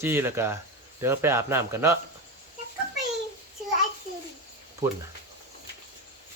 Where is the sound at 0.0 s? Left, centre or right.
Centre.